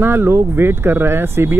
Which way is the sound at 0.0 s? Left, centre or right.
Right.